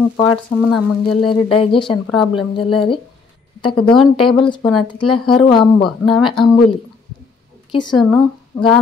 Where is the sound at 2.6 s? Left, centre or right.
Centre.